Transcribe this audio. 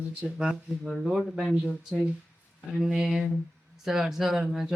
છે, ભાખરીનો લોટ બાંધ્યો છે અને સવાર સવારમાં જો.